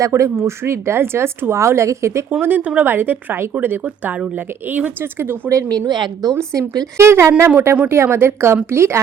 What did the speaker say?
করে মুসুরির ডাল, জাস্ট ওয়াও লাগে খেতে। কোনোদিন তোমরা বাড়িতে ট্রাই করে দেখো, দারুণ লাগে। এই হচ্ছে আজকে দুপুরের মেনু, একদম সিম্পল। এই রান্না মোটামুটি আমাদের কমপ্লিট।